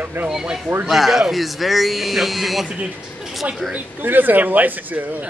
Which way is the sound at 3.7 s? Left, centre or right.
Right.